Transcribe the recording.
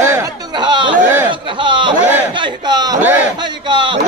సత్యగ్రహ గ్రహ.